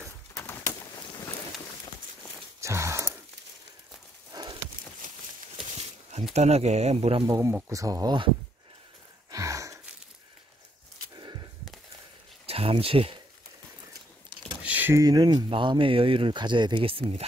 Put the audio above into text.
자, 간단하게 물 한 모금 먹고서 잠시 쉬는 마음의 여유를 가져야 되겠습니다.